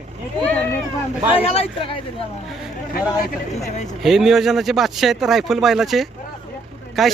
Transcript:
हे नियोजनाचे बादशाह आहेत रायफल बैलाचे. काय?